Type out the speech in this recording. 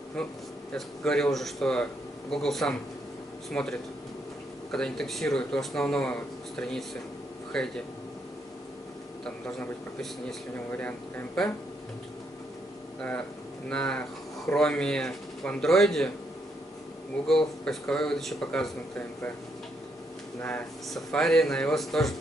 Ну, я говорил уже, что Google сам смотрит, когда индексирует у основного страницы в head е, там должна быть прописана, если у него вариант AMP. На Chrome в Android Google в поисковой выдаче показывает AMP. На Safari, на iOS тоже.